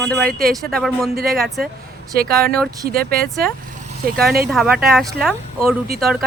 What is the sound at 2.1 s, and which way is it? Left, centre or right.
Speech, right.